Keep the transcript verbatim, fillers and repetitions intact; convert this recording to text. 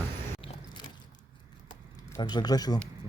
Także Grzesiu.